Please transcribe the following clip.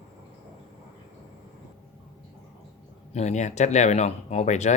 เนี่ย เสร็จแล้วพี่น้อง เอาไปใส่